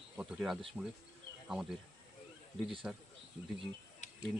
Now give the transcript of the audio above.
অথরিটির আদেশ মূলে আমাদের DG sir, DG N.